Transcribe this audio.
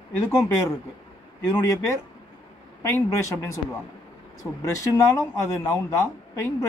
இதுக்கும் பேர் இருக்குது. இதனுடைய பேர் பெயிண்ட் ப்ரஷ் அப்படின்னு சொல்லுவாங்க. ஸோ ப்ரஷ்னாலும் அது நவுன் தான், பெயிண்ட்.